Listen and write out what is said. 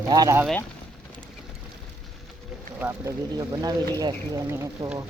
ધાર આવે. તો આપણે વીડિયો બનાવી રહ્યા છીએ અને તો.